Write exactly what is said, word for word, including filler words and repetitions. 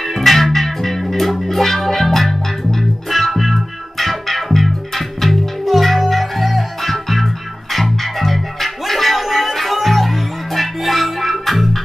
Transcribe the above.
Oh yeah. When no one told you could be.